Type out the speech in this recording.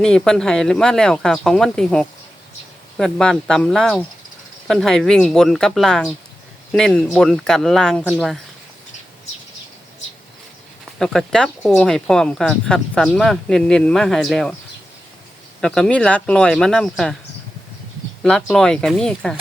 นี่เพิ่นให้มาแล้วค่ะ ของวันที่ 6 เพื่อนบ้านตำลาว เพิ่นให้วิ่งบนกับล่าง เน้นบนกันล่างเพิ่นว่า แล้วก็จับคู่ให้พร้อมค่ะ คัดสรรมาเน้นๆ มาให้แล้ว แล้วก็มีหลักร้อยมานำค่ะ หลักร้อยก็มีค่ะ